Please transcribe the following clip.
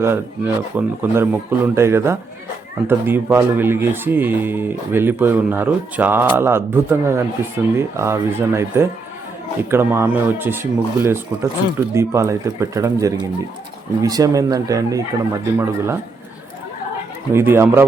కొందరి మొక్కులు ఉంటాయి కదా, అంత దీపాలు వెలిగేసి వెళ్ళిపోయి ఉన్నారు. చాలా అద్భుతంగా కనిపిస్తుంది ఆ విజన్ అయితే. ఇక్కడ మా ఆమె వచ్చేసి ముగ్గులు వేసుకుంటా చుట్టూ దీపాలు అయితే పెట్టడం జరిగింది. ఈ విషయం ఏంటంటే అండి, ఇక్కడ మద్దిమడుగుల ఇది.